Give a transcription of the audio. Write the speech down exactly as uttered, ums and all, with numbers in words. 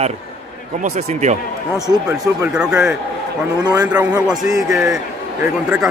¿Cómo se sintió? No, súper, súper. Creo que cuando uno entra a un juego así, que, que con tres